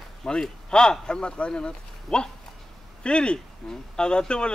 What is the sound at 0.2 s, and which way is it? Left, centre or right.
A man's voice, centre.